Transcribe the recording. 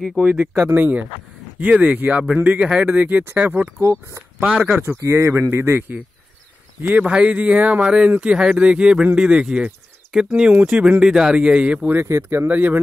की कोई दिक्कत नहीं है। ये देखिए आप भिंडी की हाइट देखिए, 6 फुट को पार कर चुकी है ये भिंडी। देखिए ये भाई जी हैं हमारे, इनकी हाइट देखिए, भिंडी देखिए कितनी ऊंची भिंडी जा रही है ये पूरे खेत के अंदर। ये।